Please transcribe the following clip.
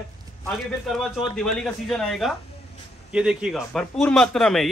आगे फिर करवा चौथ दिवाली का सीजन आएगा, ये देखिएगा भरपूर मात्रा में।